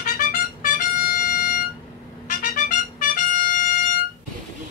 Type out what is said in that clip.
(no speech)